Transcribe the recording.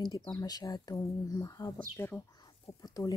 Hindi pa masyadong mahaba pero puputulin.